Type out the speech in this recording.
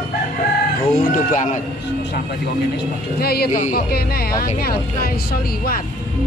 Buntu banget. Sampai di kene padha. Ya iya to, kok kene angel ora iso liwat.